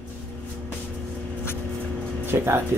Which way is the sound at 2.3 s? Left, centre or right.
Right.